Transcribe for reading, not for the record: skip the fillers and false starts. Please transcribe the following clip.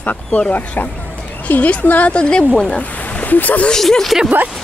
Fac părul așa. Și Jason a luat-o de bună. S-a dus și le-a întrebat.